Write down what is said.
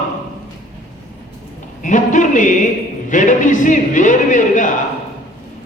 ముగ్గురిని విడదీసి వేరువేరుగా.